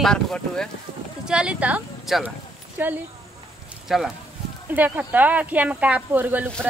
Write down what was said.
Park बटुए। चली तब। चल। चली। चल। देख त अखिया में का पोर गल ऊपर।